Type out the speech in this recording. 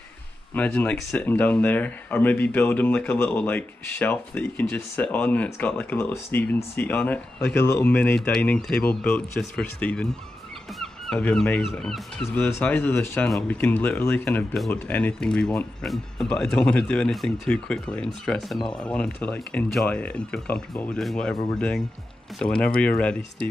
Imagine like sitting down there, or maybe build him like a little like shelf that you can just sit on and it's got like a little Steven seat on it. Like a little mini dining table built just for Steven. That'd be amazing. Because with the size of this channel, we can literally kind of build anything we want for him. But I don't want to do anything too quickly and stress him out. I want him to like enjoy it and feel comfortable with doing whatever we're doing. So whenever you're ready, Steven.